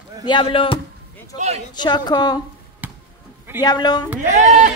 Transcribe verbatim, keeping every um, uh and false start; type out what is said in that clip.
Diablo. Choco. Diablo.